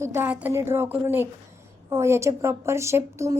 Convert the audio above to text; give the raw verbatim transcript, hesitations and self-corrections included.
सुद्धा हाताने ड्रॉ करून एक याचे प्रॉपर शेप तुम्ही.